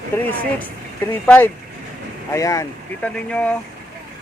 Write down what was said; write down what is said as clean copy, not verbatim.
3635. Ayan, kita ninyo.